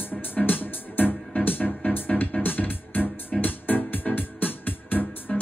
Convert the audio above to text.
(no speech)